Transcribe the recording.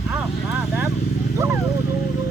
อ้าวมาแบมดูดูดูดู